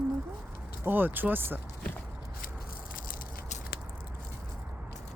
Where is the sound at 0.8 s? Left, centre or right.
Right.